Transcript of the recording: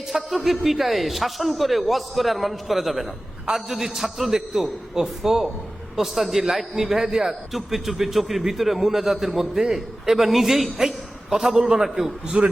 ছাত্রকে পিটায় শাসন করে ওয়াজ করে আর মানুষ করা যাবে না। আর যদি ছাত্র দেখতো, ওফো ওস্তাদ যে লাইট নিভে দেয়া চুপি চুপি চোখের ভিতরে মুনাজাতের মধ্যে, এবার নিজেই এই কথা বলবো না কেউ, হুজুরের।